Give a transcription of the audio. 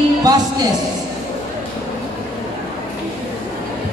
Vasquez.